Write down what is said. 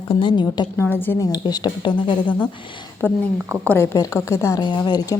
New technology നിങ്ങൾക്ക് ഇഷ്ടപ്പെട്ടു എന്ന് കരുതുന്നു. അപ്പം നിങ്ങൾക്ക് കുറേ പേർക്കൊക്കെ ഇത് അറിയാമായിരിക്കും.